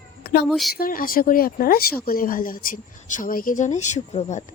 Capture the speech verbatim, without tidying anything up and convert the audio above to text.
নমস্কার, আশা করি আপনারা সকলে ভালো আছেন। সবাইকে জানাই সুপ্রভাত।